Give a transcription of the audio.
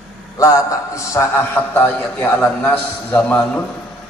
La ta'tis sa'ah hatta ya'ti 'alan nas zamanun.